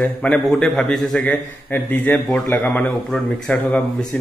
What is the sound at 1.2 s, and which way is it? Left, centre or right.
A man's voice, left.